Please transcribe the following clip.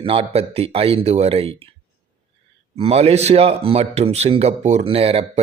45 வரை. மலேசியா மற்றும் சிங்கப்பூர் நேரப்படி.